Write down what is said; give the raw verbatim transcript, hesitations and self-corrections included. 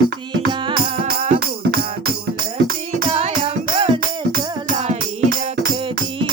दा, बूटा तुलसी दा अंगने च लाई रखदी।